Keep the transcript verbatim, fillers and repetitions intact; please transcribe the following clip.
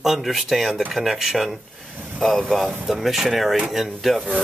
Understand the connection of uh, the missionary endeavor.